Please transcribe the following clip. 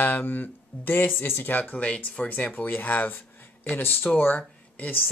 This is to calculate, for example, you have in a store, it